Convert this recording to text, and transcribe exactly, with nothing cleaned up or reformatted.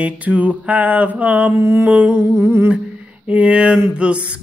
To have a moon in the sky.